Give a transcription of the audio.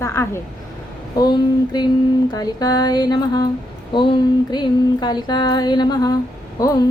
आहे. ओम क्रीम कालिकाय नमः. ओम क्रीम कालिकाय नमः. ओम.